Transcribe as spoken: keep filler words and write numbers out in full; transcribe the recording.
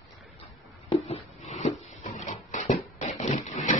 (no speech)